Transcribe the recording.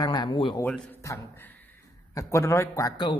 Đang làm, ui ôi thằng Quân nói quả câu.